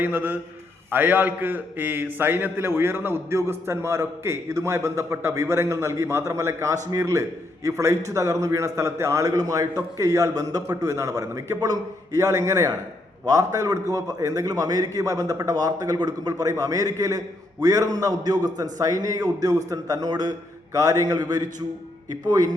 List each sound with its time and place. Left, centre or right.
0.0 s a man's voice: right
20.7 s a man's voice: right